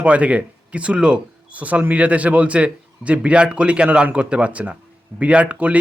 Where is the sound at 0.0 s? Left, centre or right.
Centre.